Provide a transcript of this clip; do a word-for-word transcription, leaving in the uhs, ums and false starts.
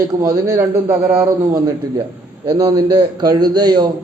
അതിന് രണ്ടും തകരാറൊന്നും വന്നിട്ടില്ല. എന്നാൽ നിന്റെ കഴുതയോ?